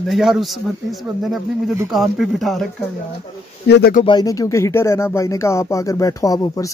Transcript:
यार इस बंदे ने अपनी मुझे दुकान पे बिठा रखा है यार। ये देखो भाई ने, क्योंकि हीटर है ना, भाई ने कहा आप आकर बैठो, आप ऊपर।